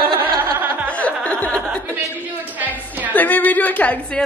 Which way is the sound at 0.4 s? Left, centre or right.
Right.